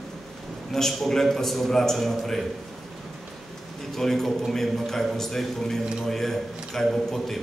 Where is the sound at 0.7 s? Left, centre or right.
Centre.